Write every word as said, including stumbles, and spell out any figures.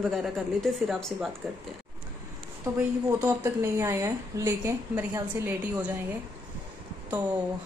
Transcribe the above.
वगैरह कर लेते हैं, फिर आपसे बात करते हैं। तो भाई वो तो अब तक नहीं आए हैं लेके, मेरे ख्याल से लेट ही हो जाएंगे। तो।